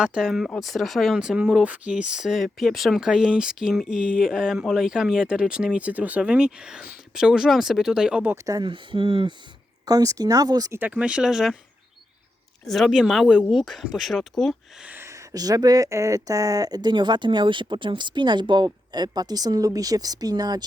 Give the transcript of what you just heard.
Odstraszającym mrówki, z pieprzem kajeńskim i olejkami eterycznymi cytrusowymi. Przełożyłam sobie tutaj obok ten koński nawóz i tak myślę, że zrobię mały łuk po środku, żeby te dyniowate miały się po czym wspinać, bo Patison lubi się wspinać.